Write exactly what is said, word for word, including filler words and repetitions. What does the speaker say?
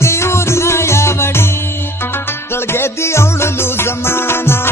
ورونه یا وړي. زړګی دی اوړلو زمانہ۔